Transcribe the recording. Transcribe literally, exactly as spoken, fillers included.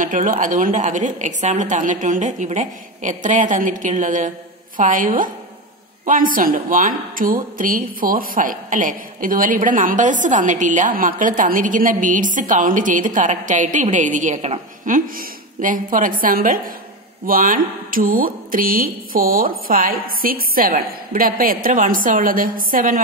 തന്നിട്ടുള്ളൂ. അതുകൊണ്ട് അവർ എക്സാമ്പിൾ തന്നിട്ടുണ്ട്. ഇവിടെ എത്രയാ തന്നിട്ടുള്ളത്? ഫൈവ് വൺസ് ഉണ്ട്. One two three four five അല്ലെ? ഇതുപോലെ ഇവിടെ നമ്പേഴ്സ് തന്നിട്ടില്ല. മക്കൾ തന്നിരിക്കുന്ന ബീഡ്സ് കൗണ്ട് ചെയ്ത് കറക്റ്റ് ആയിട്ട് ഇവിടെ എഴുതിയേക്കണം. For example one two three four five six seven. ഇവിടെ അപ്പൊ എത്ര വൺസാ ഉള്ളത്? സെവൻ.